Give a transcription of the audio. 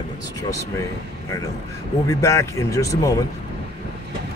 Trust me, I know. We'll be back in just a moment.